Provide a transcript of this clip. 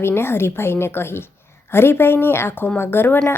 આવીને હરિભાઈને કહી. હરિભાઈની આંખોમાં ગર્વના.